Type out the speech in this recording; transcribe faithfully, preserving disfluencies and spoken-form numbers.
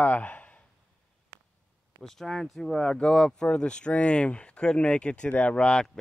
Uh, was trying to uh, go up further stream, couldn't make it to that rock.